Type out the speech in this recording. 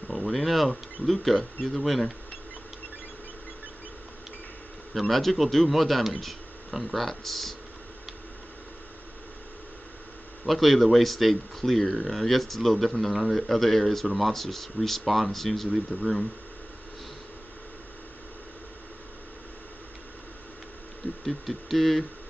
Well, what do you know? Lucca, you're the winner. Your magic will do more damage. Congrats. Luckily, the way stayed clear. I guess it's a little different than other areas where the monsters respawn as soon as you leave the room. Do, do, do, do.